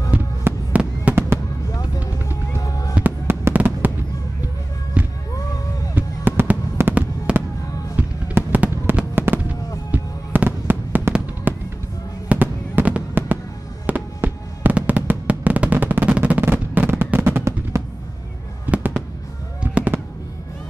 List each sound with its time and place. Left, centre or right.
0.4 s fireworks: right
1.7 s music: left
2.9 s fireworks: right
5.0 s music: centre
5.9 s fireworks: right
14.9 s drum: centre
16.1 s fireworks: centre; by 17.8 s right
18.7 s fireworks: centre